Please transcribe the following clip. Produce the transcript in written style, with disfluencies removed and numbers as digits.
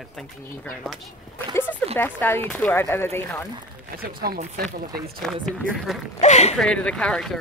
Thanking you very much. This is the best value tour I've ever been on. I took Tom on several of these tours in Europe. He created a character.